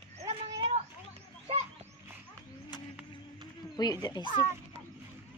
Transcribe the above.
Puyo di ay si.